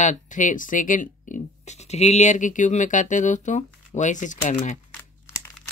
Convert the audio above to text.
Second 3 layer के cube में करते हैं दोस्तों, वही चीज़ करना है।